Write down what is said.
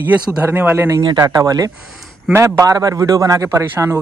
ये सुधरने वाले नहीं है टाटा वाले। मैं बार बार वीडियो बना के परेशान हो।